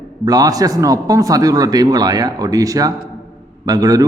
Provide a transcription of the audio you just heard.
ബ്ലാസ്റ്റേഴ്സിനൊപ്പം സാധ്യതയുള്ള ടീമുകളായ ഒഡീഷ, ബംഗളൂരു,